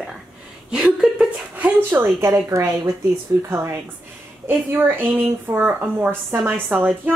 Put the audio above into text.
You could potentially get a gray with these food colorings if you were aiming for a more semi-solid.